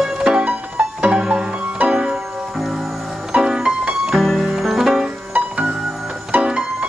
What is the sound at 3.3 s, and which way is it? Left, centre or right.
Music, centre.